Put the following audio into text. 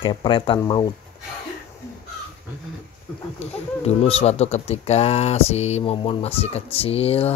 Kepretan maut. Dulu suatu ketika si Momon masih kecil,